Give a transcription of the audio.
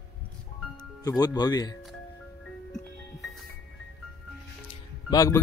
जो बहुत भव्य है। बाग।